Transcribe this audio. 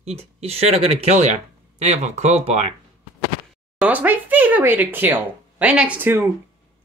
He's straight up gonna kill you. I have a crowbar. That's my favorite way to kill. Right next to.